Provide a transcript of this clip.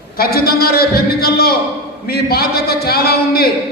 ఖచ్చితంగా రేపు ఎన్నికల్లో మీ బాధ్యత చాలా ఉంది.